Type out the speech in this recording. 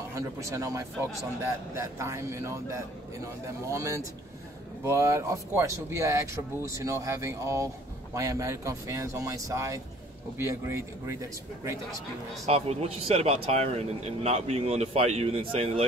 100% of my focus on that time, you know, that moment. But of course, it'll be an extra boost, you know, having all my American fans on my side will be a great, great experience. Rafa, with what you said about Tyron and not being willing to fight you and then saying